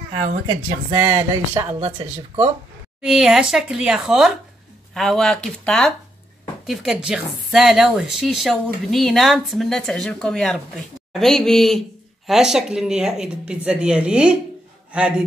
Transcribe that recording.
ها هو كتجي غزاله، ان شاء الله تعجبكم. فيها شكل آخر، ها هو كيف طاب، كيف كتجي غزاله وهشيشه وبنينه. نتمنى تعجبكم يا ربي. حبايبي ها شكل النهائي ديال البيتزا ديالي هذه.